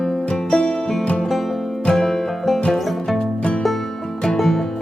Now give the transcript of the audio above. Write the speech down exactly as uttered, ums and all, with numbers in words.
(no speech)